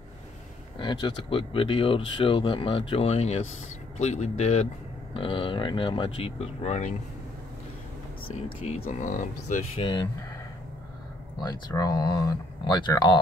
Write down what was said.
And just a quick video to show that my Joying is completely dead. Right now my Jeep is running. See the keys on the on position. Lights are all on. Lights are off.